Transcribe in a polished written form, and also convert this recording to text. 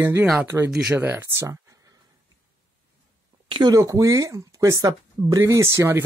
Di un altro e viceversa. Chiudo qui questa brevissima riflessione.